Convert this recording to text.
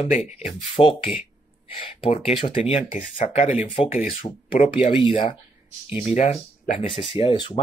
De enfoque, porque ellos tenían que sacar el enfoque de su propia vida y mirar las necesidades humanas.